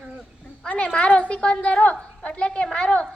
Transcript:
અને મારો સિકંદરો એટલે કે મારો.